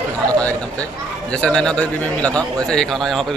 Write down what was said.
खाना था एकदम से, जैसे नैना देवी में मिला था वैसे ही खाना यहाँ पे।